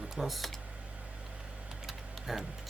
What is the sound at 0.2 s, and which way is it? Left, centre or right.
Speech, centre.